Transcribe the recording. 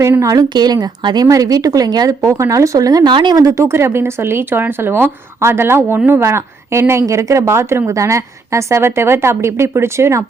வேணும்னாலும் கேளுங்க, அதே மாதிரி வீட்டுக்குள்ள எங்கேயாவது போகனாலும் சொல்லுங்க, நானே வந்து தூக்குறேன் அப்படின்னு சொல்லி சோழன் சொல்லுவோம். அதெல்லாம் ஒன்றும் வேணாம், என்ன இங்கே இருக்கிற பாத்ரூமுக்கு தானே, நான் செவத்த அப்படி இப்படி பிடிச்சி நான்